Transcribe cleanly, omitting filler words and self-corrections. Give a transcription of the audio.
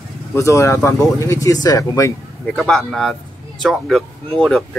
Vừa rồi là toàn bộ những cái chia sẻ của mình để các bạn chọn được mua được.